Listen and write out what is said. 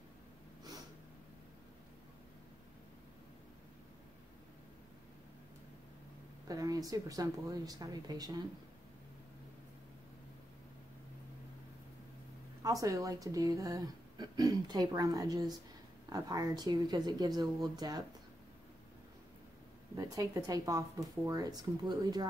But I mean, it's super simple. You just gotta be patient. I also like to do the tape around the edges up higher too, because it gives it a little depth. But take the tape off before it's completely dry.